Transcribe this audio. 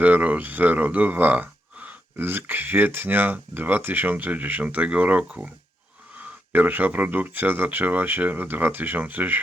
002 z kwietnia 2010 roku. Pierwsza produkcja zaczęła się w 2007.